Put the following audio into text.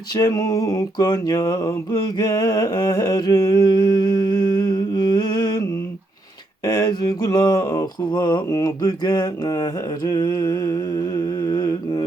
Çem û kanya bigerim, ez gula xwe bigerim.